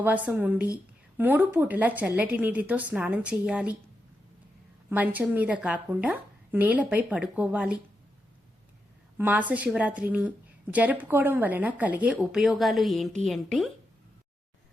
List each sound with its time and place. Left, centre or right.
0.0 s a woman's voice: centre
4.9 s a woman's voice: centre
9.1 s a woman's voice: centre